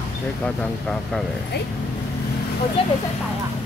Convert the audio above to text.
这交通加角的。欸，我这袂使摆啊。